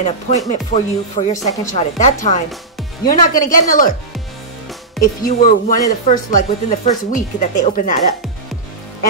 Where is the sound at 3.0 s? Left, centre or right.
Left.